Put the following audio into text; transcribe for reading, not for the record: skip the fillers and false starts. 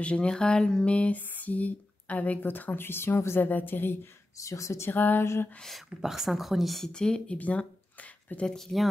Général, mais si avec votre intuition vous avez atterri sur ce tirage ou par synchronicité, eh bien peut-être qu'il y a